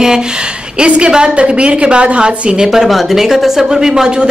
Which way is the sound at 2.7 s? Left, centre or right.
Centre.